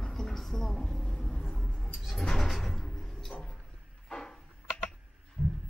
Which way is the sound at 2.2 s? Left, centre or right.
Centre.